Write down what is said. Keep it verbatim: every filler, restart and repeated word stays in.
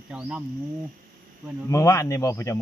เจ้านำหมู่เพิ่นว่า เมื่อวานนี่บ่ผู้เจ้า